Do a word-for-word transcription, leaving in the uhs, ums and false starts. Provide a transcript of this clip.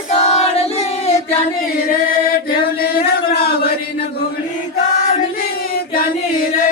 काढली त्याने रे, ठेवली रगडावरीन घोंगडी काढली त्याने रे.